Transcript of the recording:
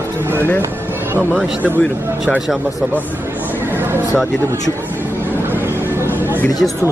Böyle ama işte buyurun. Çarşamba sabah saat 7.30 gideceğiz.